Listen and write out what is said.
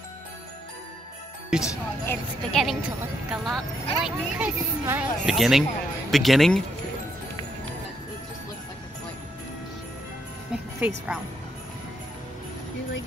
It's beginning to look a lot like Christmas. Beginning? Beginning? It just looks like it's like Make my face round. You're like.